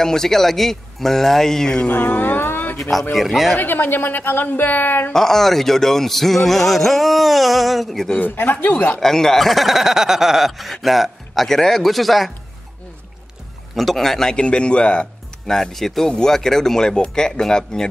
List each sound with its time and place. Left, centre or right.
0.0 s speech: centre
1.9 s a sound: left
2.8 s speech: centre
3.5 s a woman's voice: left
5.1 s speech: centre
8.4 s speech: left
9.0 s speech: centre
13.7 s speech: centre
14.3 s speech: centre
15.5 s speech: centre